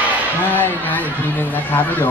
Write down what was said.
ใช่งานอีกทีหนึ่งนะครับแล้วเดี๋ยว